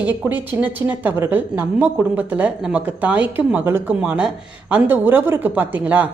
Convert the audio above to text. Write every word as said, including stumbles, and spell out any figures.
செய்யக்கூடிய சின்ன சின்ன தவறுகள் நம்ம குடும்பத்தில் நமக்கு தாய்க்கும் மகளுக்குமான அந்த உறவு இருக்குது பார்த்தீங்களா?